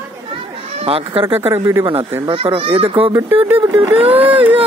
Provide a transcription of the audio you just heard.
हाँ कर कर कर वीडियो बनाते हैं, करो। ये देखो बिट्टू बिट्टू बिट्टू बिट्टू।